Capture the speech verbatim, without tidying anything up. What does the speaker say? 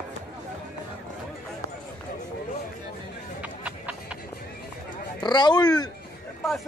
Raúl.